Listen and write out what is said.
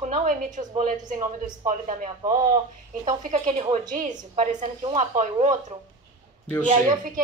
Não emite os boletos em nome do espólio da minha avó, então fica aquele rodízio, parecendo que um apoia o outro. E aí eu Eu sei. fiquei.